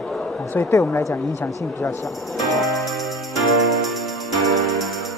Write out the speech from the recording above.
所以对我们来讲影响性比较小。